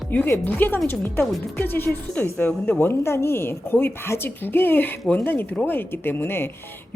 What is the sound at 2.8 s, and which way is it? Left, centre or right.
A woman's voice, left.